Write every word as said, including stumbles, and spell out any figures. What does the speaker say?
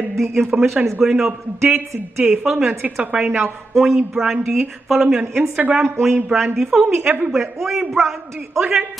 The information is going up day to day. Follow me on TikTok right now, Oyin Brandy. Follow me on Instagram, Oyin Brandy. Follow me everywhere, Oyin Brandy. Okay.